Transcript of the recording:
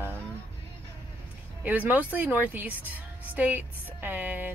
It was mostly Northeast states and